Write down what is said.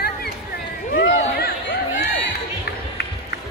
You go.